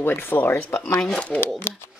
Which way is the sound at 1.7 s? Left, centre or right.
Left.